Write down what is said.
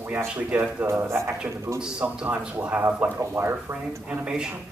We actually get the actor in the boots, sometimes we'll have like a wireframe animation.